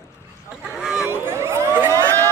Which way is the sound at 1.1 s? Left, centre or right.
Right.